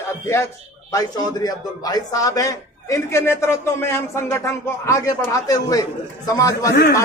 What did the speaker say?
अध्यक्ष भाई चौधरी अब्दुल वाहिद साहब हैं। इनके नेतृत्व में हम संगठन को आगे बढ़ाते हुए समाजवादी।